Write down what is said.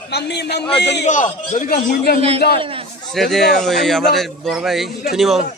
সেটা ওই আমাদের বড় ভাই চুনিমং।